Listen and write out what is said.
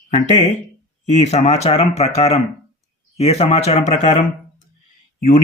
అంటే ఈ సమాచారం ప్రకారం, ఏ సమాచారం ప్రకారం?